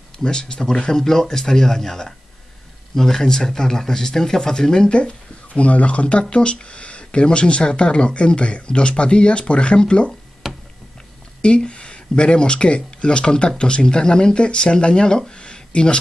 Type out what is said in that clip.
¿Ves? Esta, por ejemplo, estaría dañada. No deja insertar la resistencia fácilmente. Uno de los contactos. Queremos insertarlo entre dos patillas, por ejemplo, y veremos que los contactos internamente se han dañado y nos